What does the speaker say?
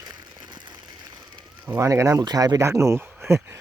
เมื่อวานนี้ก็นำลูกชายไปดักหนู